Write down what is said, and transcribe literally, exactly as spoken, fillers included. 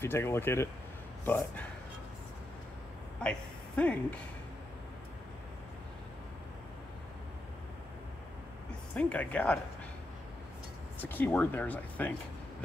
You take a look at it, but I think, I think I got it. It's a key word there is I think.